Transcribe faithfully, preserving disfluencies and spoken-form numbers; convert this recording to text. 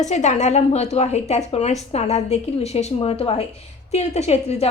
जसे दानाला महत्त्व आहे, त्याचप्रमाणे स्नानात देखील विशेष महत्त्व आहे. तीर्थक्षेत्री जाऊन.